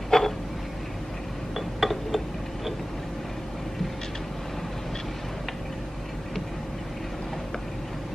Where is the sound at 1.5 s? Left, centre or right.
Centre.